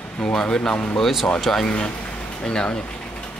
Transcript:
Nụ hoa huyết long mới xỏ cho anh nào nhỉ?